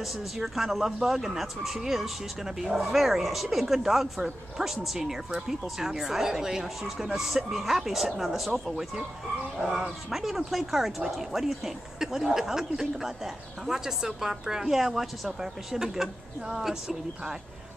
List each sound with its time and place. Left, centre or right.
0.0 s speech: centre